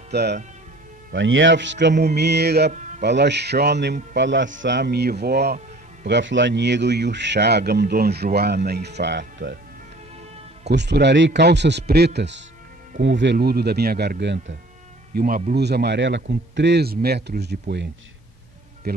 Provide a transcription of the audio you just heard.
По Невскому мира, по лощеным полосам его профланирую шагом Дон Жуана и Фата. Costurarei calças pretas com o veludo da minha garganta e uma blusa amarela com 3 metros de poente.